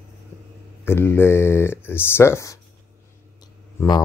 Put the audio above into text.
السقف مع.